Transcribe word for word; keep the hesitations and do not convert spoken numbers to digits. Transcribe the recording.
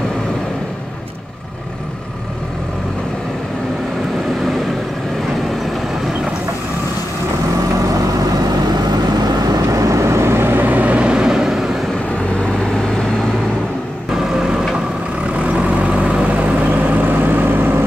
(no speech)